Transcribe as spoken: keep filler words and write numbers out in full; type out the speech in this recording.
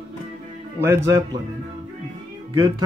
Led Zeppelin, Good